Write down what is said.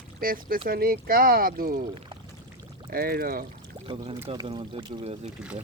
Pace পেছানি কাদু। এই কতখানি কাদার মধ্যে ডুবে আছে কি।